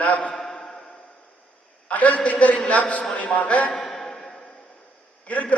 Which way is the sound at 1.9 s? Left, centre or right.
Left.